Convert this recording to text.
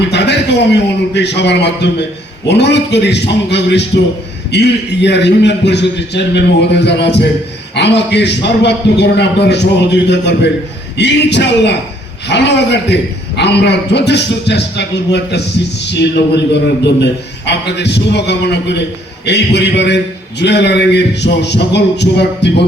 তাদেরকেও আমি অনুরোধ সবার মাধ্যমে অনুরোধ করি, সংখ্যাগরিষ্ঠ ইউনিয়ন পরিষদের চেয়ারম্যান মহোদয় যারা আছেন, আমাকে সর্বাত্মকরণে আপনারা সহযোগিতা করবেন। ইনশাল্লাহ হালুয়াঘাটে আমরা যথেষ্ট চেষ্টা করব একটা স্থিতিশীল নগরী করার জন্য। আপনাদের শুভকামনা করে এই পরিবারের জুয়েল আরেঙ্গের সকল শুভার্থী।